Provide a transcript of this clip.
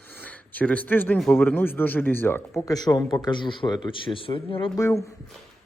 Через тиждень повернусь до железяк. Поки що вам покажу, що я тут ще сьогодні робив.